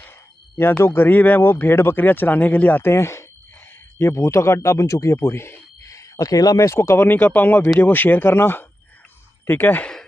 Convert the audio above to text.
यहाँ जो गरीब हैं वो भेड़ बकरियाँ चराने के लिए आते हैं। ये भूतों का अड्डा बन चुकी है पूरी। अकेला मैं इसको कवर नहीं कर पाऊँगा, वीडियो को शेयर करना, ठीक है।